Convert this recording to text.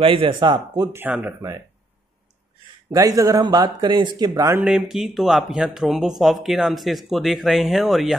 Guys ऐसा आपको ध्यान रखना है। गाइज अगर हम बात करें इसके ब्रांड नेम की तो आप यहाँ थ्रोम्बोफॉब के नाम से इसको देख रहे हैं और यहाँ।